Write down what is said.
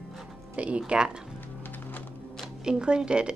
that you get included.